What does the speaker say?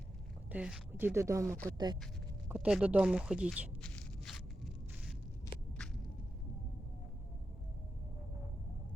Коти, ходіть додому, коти. Коти додому ходіть.